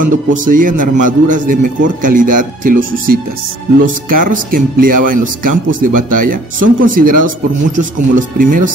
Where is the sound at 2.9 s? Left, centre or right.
Right.